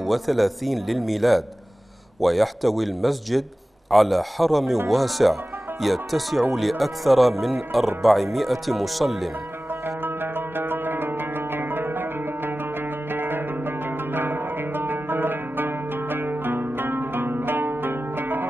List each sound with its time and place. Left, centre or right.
0.0 s speech: centre
9.8 s music: right